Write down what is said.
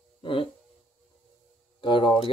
Alright. Got it all together.